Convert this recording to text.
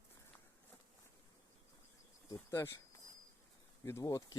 Тут теж відводки.